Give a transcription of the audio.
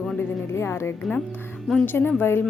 ತೊಗೊಂಡಿದ್ದೀನಿ ಇಲ್ಲಿ 6 ಎಗ್ನ ಮುಂಚೆನೇ ಬಾಯ್ಲ್.